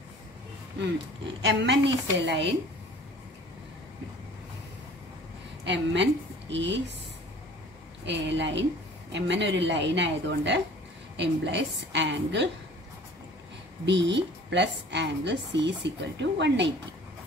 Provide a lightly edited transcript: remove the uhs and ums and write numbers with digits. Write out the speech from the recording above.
MN is a line. MN is a line. MN ഒരു line ആയതുകൊണ്ട് implies angle B plus angle C is equal to 180.